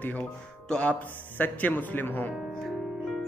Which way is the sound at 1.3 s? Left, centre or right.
Left.